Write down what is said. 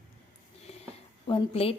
ಒಂದು ಪ್ಲೇಟ್.